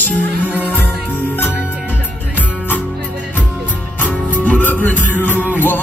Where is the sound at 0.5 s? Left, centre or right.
Right.